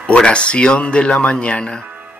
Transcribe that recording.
Oración de la mañana.